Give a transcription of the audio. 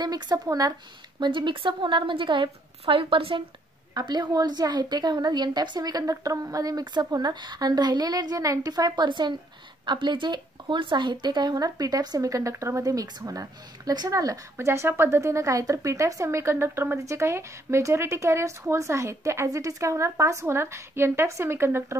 Mix up होणार. म्हणजे mix up होणार म्हणजे काय? 5% आपले होल जे आहेत ते काय होणार? एन टाईप सेमीकंडक्टरमध्ये मिक्सअप होणार आणि राहिलेले जे 95% आपले जे होल्स आहेत ते काय होणार? पी टाईप सेमीकंडक्टरमध्ये मिक्स होणार. लक्षात आलं? म्हणजे अशा पद्धतीनं काय तर पी टाईप सेमीकंडक्टरमध्ये जे काही majority carriers holes आहेत ते as it is काय होणार? पास होणार N type semiconductor.